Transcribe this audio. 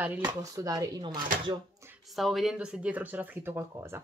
Li posso dare in omaggio. Stavo vedendo se dietro c'era scritto qualcosa.